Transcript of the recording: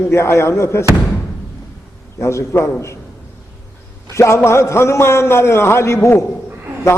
Diye ayağını öpesin. Yazıklar olsun. İşte Allah'ı tanımayanların hali bu.